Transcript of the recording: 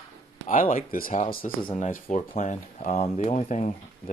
I like this house. This is a nice floor plan. The only thing